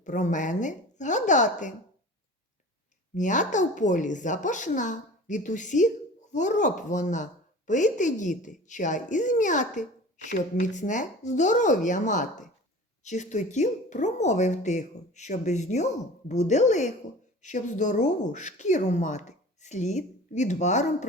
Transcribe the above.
Про мене згадати. М'ята в полі запашна, від усіх хвороб вона. Пийте, діти, чай із м'яти, щоб міцне здоров'я мати. Чистотіл промовив тихо, що без нього буде лихо, щоб здорову шкіру мати, слід відваром.